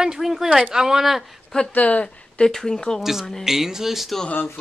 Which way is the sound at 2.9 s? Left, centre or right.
Centre.